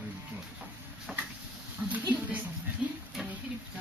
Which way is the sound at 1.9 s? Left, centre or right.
Centre.